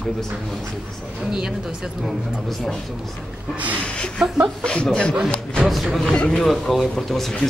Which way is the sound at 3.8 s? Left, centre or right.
Left.